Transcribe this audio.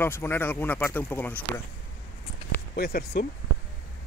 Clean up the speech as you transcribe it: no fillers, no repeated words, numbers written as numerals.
Vamos a poner alguna parte un poco más oscura. Voy a hacer zoom.